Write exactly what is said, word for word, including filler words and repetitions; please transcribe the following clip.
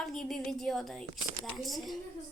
Gibi videoda yükselense.